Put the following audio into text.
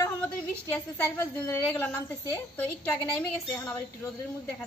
রহমতের বৃষ্টি আজকে 4-5 দিন ধরে রেগুলার নামতেছে, তো একটু আগে নেমে গেছে, এখন আবার একটু রোদের মুখ দেখা।